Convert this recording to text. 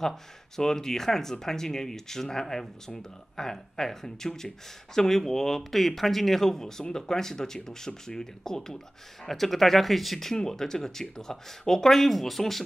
哈，说女汉子潘金莲与直男癌武松的爱恨纠结，认为我对潘金莲和武松的关系的解读是不是有点过度了？啊，这个大家可以去听我的这个解读哈。我关于武松是。